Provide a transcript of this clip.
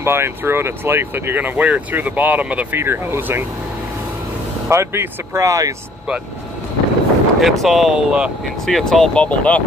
Combine throughout its life that you're going to wear through the bottom of the feeder housing. I'd be surprised, but it's all, you can see it's all bubbled up.